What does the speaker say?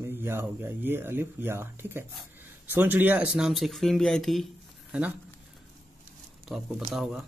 या हो गया, ये अलिफ या, ठीक है। सोनचिड़िया इस नाम से एक फिल्म भी आई थी, है ना, तो आपको पता होगा।